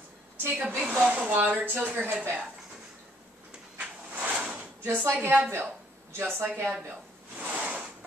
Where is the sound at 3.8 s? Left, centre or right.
Right.